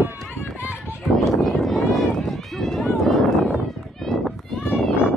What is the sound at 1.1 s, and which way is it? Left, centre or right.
Run, centre.